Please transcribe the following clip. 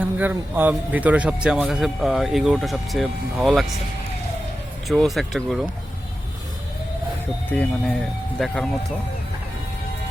এখানকার ভিতরে সবচেয়ে আমার কাছে এই গরুটা সবচেয়ে ভালো লাগছে। জোস একটা গরু, সত্যি মানে দেখার মতো।